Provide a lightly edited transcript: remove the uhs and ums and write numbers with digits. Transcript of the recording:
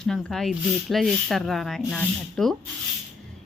చూసినాక ఇది ఎట్లా చేస్తారా నాయన అన్నట్టు.